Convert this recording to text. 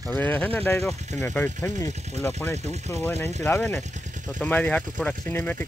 હવે હે ને ડાયરો, તમે ઘડી થમી ઓલા પણ ઉછળ હોય ને અંચલ આવે ને તો તમારી હાટું થોડાક સિનેમેટિક.